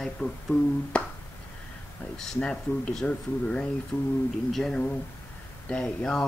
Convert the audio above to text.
Type of food, like snack food, dessert food, or any food in general that y'all.